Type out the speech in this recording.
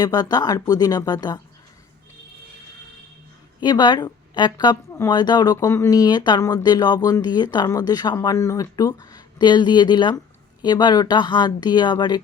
পাতা আর পুদিনা পাতা। এবার 1 কাপ ময়দা ওরকম নিয়ে তার মধ্যে লবণ দিয়ে তার মধ্যে সামান্য একটু তেল দিয়ে দিলাম। এবার ওটা হাত দিয়ে আবার।